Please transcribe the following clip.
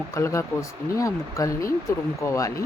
ముక్కలుగా కోసుకుని ఆ ముక్కల్ని తురుముకోవాలి.